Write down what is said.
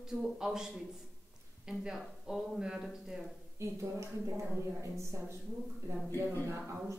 To Auschwitz and were all murdered there. Y toda la gente que había en Salzburg la enviaron a